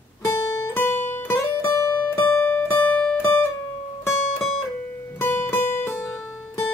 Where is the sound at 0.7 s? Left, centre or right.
Left.